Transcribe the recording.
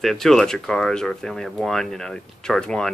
They have two electric cars, or if they only have one, you know, charge one.